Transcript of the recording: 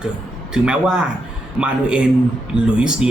เกิน ถึงแม้ว่ามานูเอล ลุยส์ ดิ